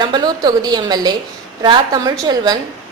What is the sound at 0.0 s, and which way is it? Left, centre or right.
A woman's voice, centre.